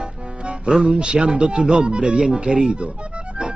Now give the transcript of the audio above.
Pronunciando tu nombre bien querido.